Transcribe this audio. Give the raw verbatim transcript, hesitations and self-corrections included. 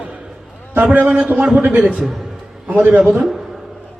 তারপরে মানে তোমার ভোটে বেড়েছে আমাদের ব্যবধান।